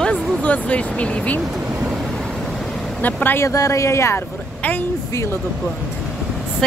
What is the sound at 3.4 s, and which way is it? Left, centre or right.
Speech, left.